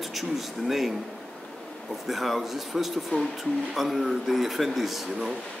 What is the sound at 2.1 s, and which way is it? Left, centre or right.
A man's voice, centre.